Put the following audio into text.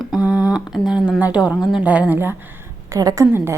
എന്താണ് നന്നായിട്ട് ഉറങ്ങുന്നുണ്ടായിരുന്നില്ല, കിടക്കുന്നുണ്ടായിരുന്നു.